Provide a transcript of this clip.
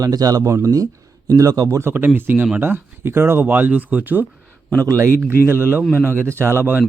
అంటే చాలా బాగుంటుంది. ఇందులో కబోర్డ్స్ ఒకటే మిస్సింగ్ అనమాట. ఇక్కడ కూడా ఒక వాల్ చూసుకోవచ్చు. మనకు లైట్ గ్రీన్ కలర్లో మనకైతే చాలా బాగా.